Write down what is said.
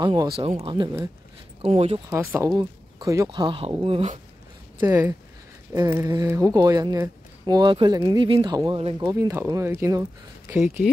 我又想玩係咪？咁我喐下手，佢喐下口啊，即係好過癮嘅。我話佢擰呢邊頭啊，擰嗰邊頭咁啊，你見到奇奇。